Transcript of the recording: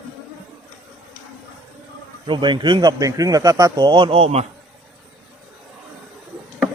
เราแบ่งครึ่งครับแบ่งครึ่งแล้วก็ตัดตัวอ่อนออกมา